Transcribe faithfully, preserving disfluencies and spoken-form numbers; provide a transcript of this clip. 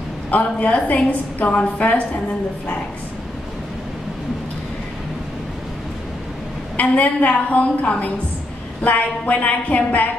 All of the other things go on first and then the flags. And then there are homecomings, like when I came back.